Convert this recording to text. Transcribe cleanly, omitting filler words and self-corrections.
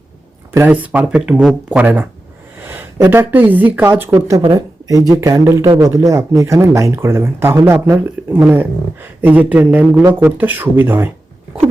Price perfect move করে না। এটা একটা ইজি কাজ করতে পারেন। এই যে ক্যান্ডেলটার বদলে আপনি এখানে লাইন করে দেবেন, তাহলে আপনার মানে এই যে ট্রেন্ড লাইনগুলো করতে সুবিধা হয়। খুব।